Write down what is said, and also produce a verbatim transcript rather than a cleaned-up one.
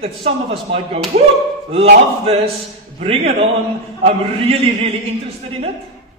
That some of us might go, whoop, love this, bring it on, I'm really, really interested in it.